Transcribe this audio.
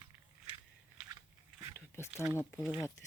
Тут поставила поливати.